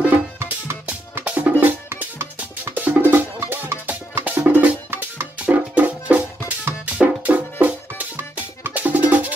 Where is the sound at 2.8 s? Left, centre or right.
Right.